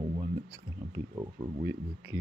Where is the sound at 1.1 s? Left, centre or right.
Centre.